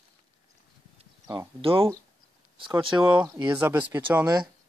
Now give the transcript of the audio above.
O, w dół wskoczyło i jest zabezpieczony.